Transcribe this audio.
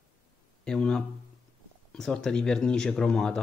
È una sorta di vernice cromata.